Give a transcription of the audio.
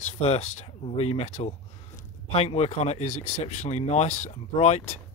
First remetal. The paintwork on it is exceptionally nice and bright.